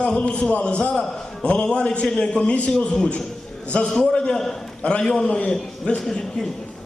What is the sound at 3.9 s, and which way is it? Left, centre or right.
A man's voice, left.